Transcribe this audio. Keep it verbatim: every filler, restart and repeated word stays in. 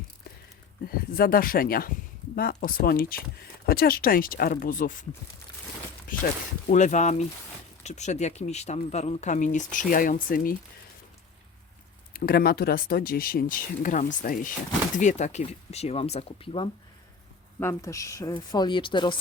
zadaszenia. Ma osłonić chociaż część arbuzów przed ulewami czy przed jakimiś tam warunkami niesprzyjającymi. Gramatura sto dziesięć gram, zdaje się. Dwie takie wzięłam, zakupiłam. Mam też folię.